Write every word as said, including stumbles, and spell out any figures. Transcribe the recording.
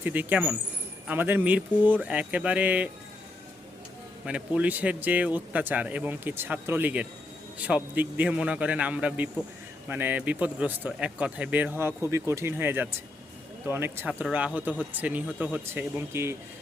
কেমন? আমাদের মিরপুর একেবারে মানে পুলিশের যে অত্যাচার এবং কি ছাত্রলীগের সব দিক দিয়ে মনে করেন আমরা বিপ মানে বিপদগ্রস্ত, এক কথায় বের হওয়া খুবই কঠিন হয়ে যাচ্ছে। তো অনেক ছাত্ররা আহত হচ্ছে, নিহত হচ্ছে এবং কি।